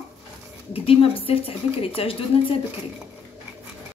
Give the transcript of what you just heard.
قديمة بزاف تاع بكري، تاع جدودنا تاع بكري.